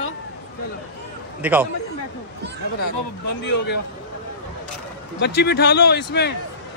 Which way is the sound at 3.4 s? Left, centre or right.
Left.